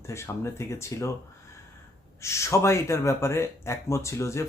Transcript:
সামনে থেকে ছিল, সবাই এটার ব্যাপারে একমত ছিল যে।